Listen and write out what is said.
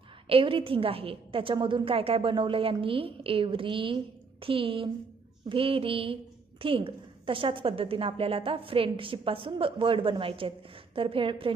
Everything आहे, त्याच्यामधून काय काय बनवलं यांनी? Every, thin, very, thing. तशाच पद्धतीनं आपल्याला आता फ्रेंडशिपपासून वर्ड बनवायचे आहेत. तर.